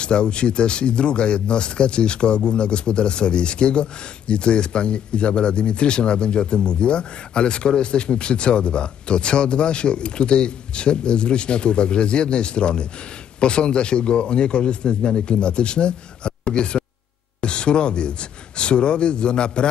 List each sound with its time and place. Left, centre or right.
0.0 s speech: left